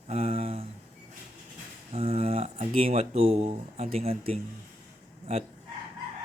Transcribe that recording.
Agimat o anting-anting at.